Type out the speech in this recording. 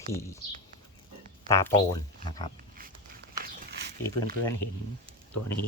ถี่ ตาโปนนะครับ ที่เพื่อนๆเห็นตัวนี้